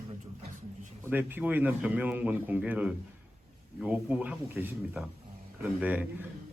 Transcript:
좀 말씀해 주시겠어요? 네, 피고인은 변명문 공개를 요구하고 계십니다. 그런데.